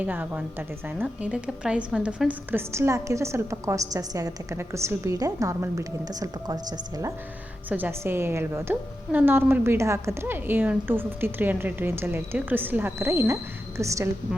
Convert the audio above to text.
ಆಗುವಂಥ ಡಿಸೈನ್. ಇದಕ್ಕೆ ಪ್ರೈಸ್ ಬಂದು ಫ್ರೆಂಡ್ಸ್, ಕ್ರಿಸ್ಟಲ್ ಹಾಕಿದರೆ ಸ್ವಲ್ಪ ಕಾಸ್ಟ್ ಜಾಸ್ತಿ ಆಗುತ್ತೆ. ಯಾಕಂದರೆ ಕ್ರಿಸ್ಟಲ್ ಬೀಡೆ ನಾರ್ಮಲ್ ಬೀಡ್ಗಿಂತ ಸ್ವಲ್ಪ ಕಾಸ್ಟ್ ಜಾಸ್ತಿ ಅಲ್ಲ, ಸೊ ಜಾಸ್ತಿ ಹೇಳ್ಬೋದು. ನಾವು ನಾರ್ಮಲ್ ಬೀಡ್ ಹಾಕಿದ್ರೆ ಈ ಒಂದು 250-300 ರೇಂಜಲ್ಲಿ ಹೇಳ್ತೀವಿ. ಕ್ರಿಸ್ಟಲ್ ಹಾಕಿದ್ರೆ ಇನ್ನು ಕ್ರಿಸ್ಟಲ್.